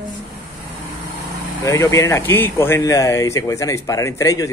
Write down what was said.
Entonces ellos vienen aquí, cogen y se comienzan a disparar entre ellos.